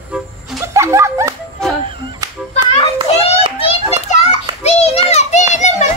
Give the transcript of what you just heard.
5 6 3 4 3 number 3 number।